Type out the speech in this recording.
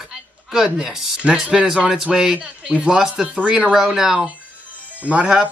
Goodness. Next spin is on its way. We've lost the 3 in a row now. I'm not happy.